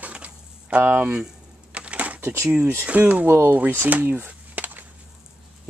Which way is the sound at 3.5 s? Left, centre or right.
Right.